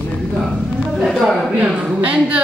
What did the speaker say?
And